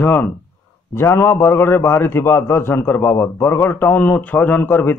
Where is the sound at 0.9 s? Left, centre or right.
Left.